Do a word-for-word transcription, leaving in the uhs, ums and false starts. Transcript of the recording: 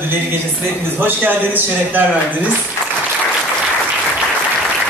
Ödülleri gecesine hepiniz hoş geldiniz, şerefler verdiniz.